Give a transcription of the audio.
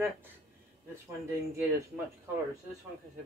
This one didn't get as much color as this one because it